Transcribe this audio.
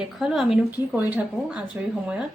দেখুৱালোঁ আমিনো কি কৰি থাকোঁ আজৰি সময়ত।